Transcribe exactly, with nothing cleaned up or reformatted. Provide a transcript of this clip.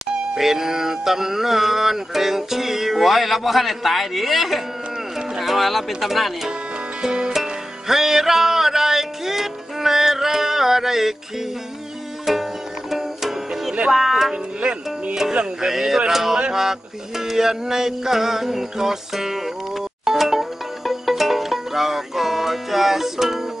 เป็นตำนานเพลงชีวิต โอ้ยเราบ่ทันได้ตายดิ เอาว่าเราเป็นตำนานเนี่ย ให้เราได้คิดให้เราได้คิด คิดว่า เป็นเล่นมีเรื่องแบบนี้ด้วย ให้เราพากเพียรในการต่อสู้ เราก็จะสู้